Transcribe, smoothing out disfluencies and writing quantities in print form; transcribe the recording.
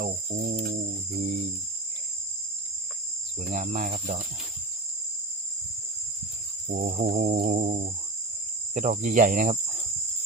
โอ้โห นี่ สวยงามมากครับดอก โอ้โห จะดอกใหญ่ๆนะครับ